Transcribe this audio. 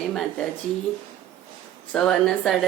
માતાજી. સવારના સાડા